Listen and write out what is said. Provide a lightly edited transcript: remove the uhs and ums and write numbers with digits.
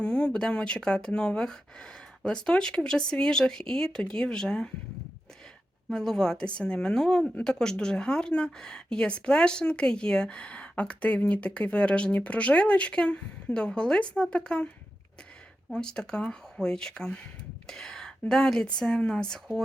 Тому будемо чекати нових листочків вже свіжих і тоді вже милуватися ними. Ну, також дуже гарна, є сплешинки, є активні такі виражені прожилочки, довголисна така, ось така хоєчка. Далі це в нас